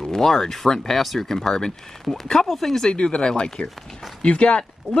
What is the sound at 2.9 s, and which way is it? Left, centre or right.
Speech, left.